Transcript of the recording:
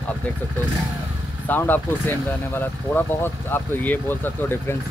आप देख सकते हो साउंड आपको सेम रहने वाला है, थोड़ा बहुत आप ये बोल सकते हो डिफरेंस।